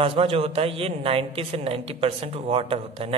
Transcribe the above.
Plasma जो होता है ये 90 से 90% वाटर होता है।